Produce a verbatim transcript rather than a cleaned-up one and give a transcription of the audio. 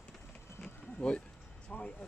Oj.